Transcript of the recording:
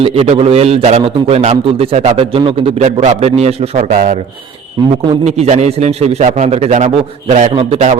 AWL যারা নতুন করে নাম তুলতে চায় তাদের জন্য কিন্তু বিরাট বড় আপডেট নিয়ে আসলো সরকার। মুখ্যমন্ত্রী কি জানিয়েছিলেন সেই বিষয়ে আপনাদেরকে জানাবো। যারা এখন অব্দি টাকা